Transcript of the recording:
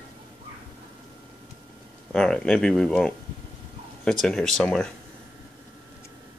Alright, maybe we won't. It's in here somewhere.